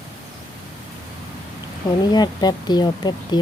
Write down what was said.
ขออนุญาตแป๊บเดียว แป๊บเดียว